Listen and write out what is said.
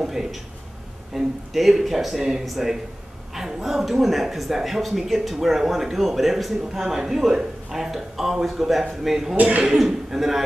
Page. And David kept saying, he's like, I love doing that because that helps me get to where I want to go, but every single time I do it, I have to always go back to the main home page, and then I